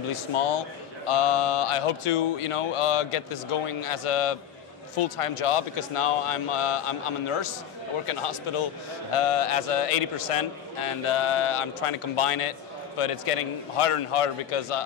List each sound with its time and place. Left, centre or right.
0.1 s a man's voice: left